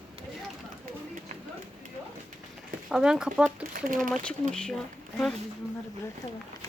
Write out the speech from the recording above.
Aa, ben kapattım sanıyorum, açıkmış ya. Bence biz bunları bırakalım.